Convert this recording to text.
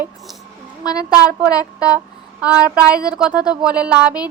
মানে তারপর একটা। আর প্রাইজের কথা তো বলে লাভই।